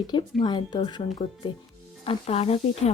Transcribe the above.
মায়ের দর্শন করতে। আর তারাপীঠে।